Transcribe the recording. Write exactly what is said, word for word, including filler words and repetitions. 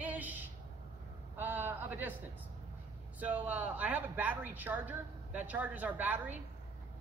Ish uh, of a distance. So uh, I have a battery charger that charges our battery.